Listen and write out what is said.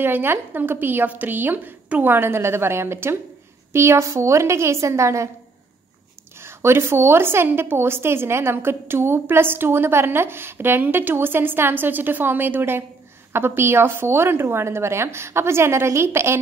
കഴിഞ്ഞാൽ നമുക്ക് P of ത്രീയും ട്രൂ ആണെന്നുള്ളത് പറയാൻ പറ്റും. പി ഓഫ് ഫോറിന്റെ കേസ് എന്താണ്? ഒരു 4 സെന്റ് പോസ്റ്റേജിനെ നമുക്ക് 2 + 2 എന്ന് പറഞ്ഞ് രണ്ട് 2 സെന്റ് സ്റ്റാമ്പ്സ് വെച്ചിട്ട് ഫോം ചെയ്തൂടെ? അപ്പോൾ പി ഓഫ് ഫോറും ട്രൂ ആണെന്ന് പറയാം. അപ്പോൾ ജനറലി ഇപ്പം.